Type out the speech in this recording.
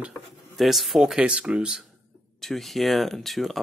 There's 4 case screws, 2 here and 2 up.